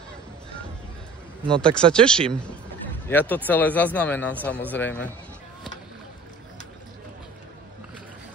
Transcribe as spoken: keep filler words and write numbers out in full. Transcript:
No tak sa teším. Ja to celé zaznamenám samozrejme.